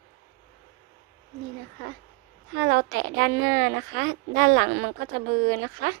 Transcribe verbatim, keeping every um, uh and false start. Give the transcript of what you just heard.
นี่นะคะ ถ้าเราแตะด้านหน้านะคะ ด้านหลังมันก็จะเบลอนะคะ